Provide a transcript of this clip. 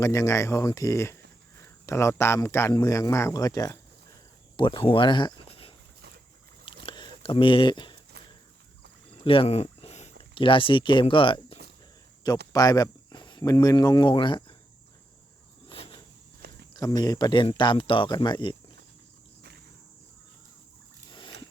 กันยังไงเพราะบางที ถ้าเราตามการเมืองมากมันก็จะ ปวดหัวนะฮะ ก็มี เรื่อง กีฬาซีเกมก็ จบไปแบบมึนๆงงๆนะฮะ ก็มีประเด็นตามต่อกันมาอีก